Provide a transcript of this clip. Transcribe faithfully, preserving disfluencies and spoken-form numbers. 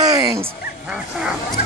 Things.